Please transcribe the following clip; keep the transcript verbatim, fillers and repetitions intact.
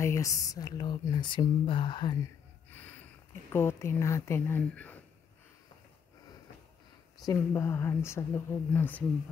Tayo sa loob ng simbahan. Ikutin natin ang simbahan sa loob ng simbahan.